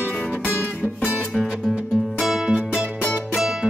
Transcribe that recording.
(no speech)